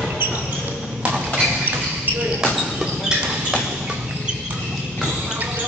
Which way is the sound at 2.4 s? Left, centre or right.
Centre.